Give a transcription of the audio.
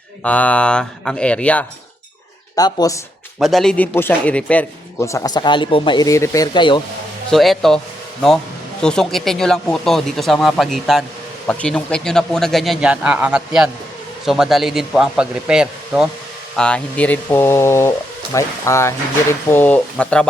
Ang area. Tapos, madali din po siyang i-repair. Kung sakasakali po mai-repair kayo. So, eto, no, susungkitin nyo lang po to dito sa mga pagitan. Pag sinungkit nyo na po na ganyan yan, aangat yan. So, madali din po ang pag-repair, no? Hindi rin po matrabaho.